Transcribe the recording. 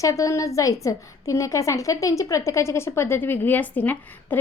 लक्षातूनच जायचं. तिने काय सांगितलं, त्यांची प्रत्येकाची कशी पद्धत वेगळी असते ना, तर.